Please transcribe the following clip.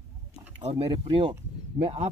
और मेरे प्रियो, मैं आप।